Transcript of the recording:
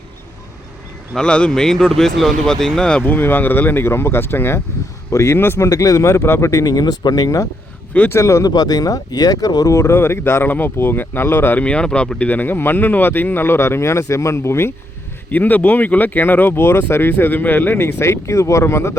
நல்லா அது main road பேஸில் வந்து பார்த்தீங்கன்னா பூமி வாங்குறதெல்லாம் இன்றைக்கி ரொம்ப கஷ்டங்க. ஒரு இன்வெஸ்ட்மெண்ட்டுக்குள்ள இது மாதிரி ப்ராப்பர்ட்டி நீங்கள் இன்வெஸ்ட் பண்ணிங்கன்னா ஃப்யூச்சரில் வந்து பார்த்தீங்கன்னா ஏக்கர் 1 கோடி ரூபா வரைக்கும் தாராளமாக போகுங்க. நல்ல ஒரு அருமையான ப்ராப்பர்ட்டி தானுங்க. மண்ணுன்னு பார்த்தீங்கன்னா நல்ல ஒரு அருமையான செம்மண் பூமி. இந்த பூமிக்குள்ளே கிணறோ போரோ சர்வீஸோ எதுவுமே இல்லை. நீங்கள் சைட்க்கு இது போகிற மாதிரி இருந்தால்.